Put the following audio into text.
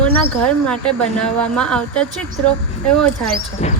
ઘર માટે બનાવવામાં આવતા ચિત્રો એવો થાય છે.